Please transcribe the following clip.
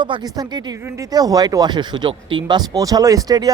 পাকিস্তানকে টি-20তে হোয়াইট ওয়াশের সুযোগ। টিম বাস পৌঁছালো স্টেডিয়াম।